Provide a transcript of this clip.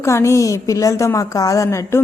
కానీ పిల్లలతో మాకు కాదన్నట్టు.